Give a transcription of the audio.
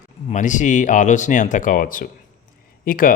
మనిషి ఆలోచనే అంత కావచ్చు. ఇక.